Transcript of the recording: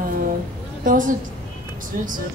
都是直直。